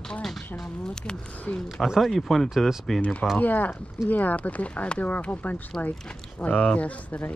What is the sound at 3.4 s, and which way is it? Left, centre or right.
Speech, left.